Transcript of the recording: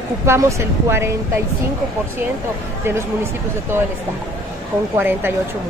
Ocupamos el 45% de los municipios de todo el estado, con 48 municipios.